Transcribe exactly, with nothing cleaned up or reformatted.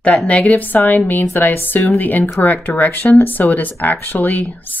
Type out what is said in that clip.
That negative sign means that I assumed the incorrect direction, so it is actually